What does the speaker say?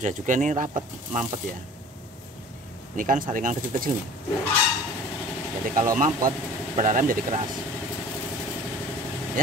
Bisa juga ini rapat, mampet ya. Ini kan saringan kecil-kecilnya. Jadi kalau mampet, pedal rem jadi keras. Ya.